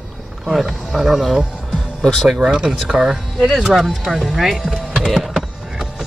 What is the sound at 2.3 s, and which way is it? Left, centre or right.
Speech, right.